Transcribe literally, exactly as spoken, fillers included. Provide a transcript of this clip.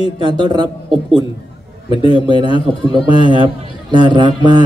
การต้อนรับอบอุ่นเหมือนเดิมเลยนะขอบคุณมากๆครับน่ารักมาก